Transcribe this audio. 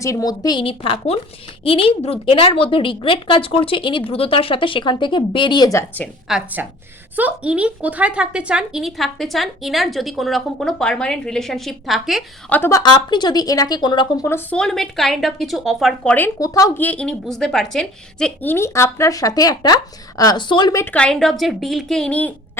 মধ্যে ইনি থাকুন। ইনি এনার মধ্যে রিগ্রেট কাজ করছে, ইনি দ্রুততার সাথে সেখান থেকে বেরিয়ে যাচ্ছেন। আচ্ছা, সো ইনি কোথায় থাকতে চান? ইনি থাকতে চান এনার যদি কোনো রকম কোনো পার্মানেন্ট রিলেশনশিপ থাকে, অথবা আপনি যদি এনাকে কোনো রকম কোনো soulmate kind of কিছু অফার করেন, কোথাও গিয়ে ইনি বুঝতে পারছেন যে ইনি আপনার সাথে একটা soulmate kind of যে ডিলকে ইনি